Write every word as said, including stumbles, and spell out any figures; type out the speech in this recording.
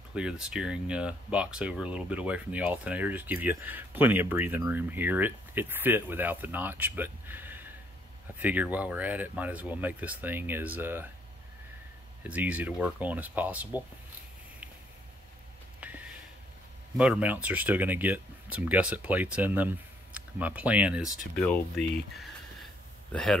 Clear the steering uh, box over a little bit away from the alternator, just give you plenty of breathing room here. It, it fit without the notch, but I figured while we're at it, might as well make this thing as, uh, as easy to work on as possible. Motor mounts are still gonna get some gusset plates in them. My plan is to build the, the header.